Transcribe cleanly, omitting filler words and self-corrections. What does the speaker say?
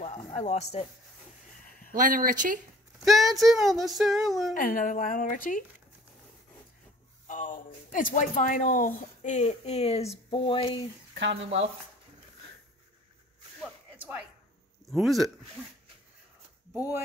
Wow, I lost it. Lionel Richie. Dancing on the ceiling. And another Lionel Richie. Oh, it's white vinyl. It is Boy. Commonwealth. Look, it's white. Who is it? Boy.